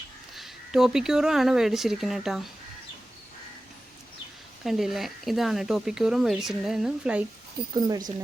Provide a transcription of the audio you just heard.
ടോപ്പിക്യൂറും ആണ് മേടിച്ചിരിക്കുന്നത് കേട്ടോ. കണ്ടില്ലേ, ഇതാണ് ടോപ്പിക്യൂറും മേടിച്ചിട്ടുണ്ടായിരുന്നു, ഫ്ലൈ കിക്കും മേടിച്ചിട്ടുണ്ടായിരുന്നു.